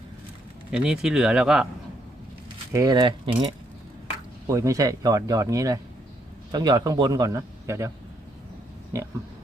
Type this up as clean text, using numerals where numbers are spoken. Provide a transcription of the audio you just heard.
เดี๋ยวนี้ที่เหลือเราก็ เทเลยอย่างนี้ โอ้ยไม่ใช่หยอดหยอดงี้เลย ต้องหยอดข้างบนก่อนนะเดี๋ยวเดี๋ยว เนี่ย